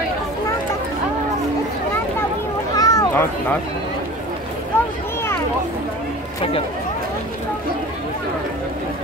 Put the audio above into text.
It's not the real house. No, it's not. Go there. Check it.